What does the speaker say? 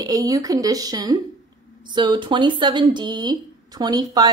AU condition. So 27D, 25.